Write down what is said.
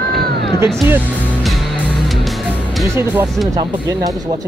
You can see it. You see this watch is gonna jump again now. Just watch.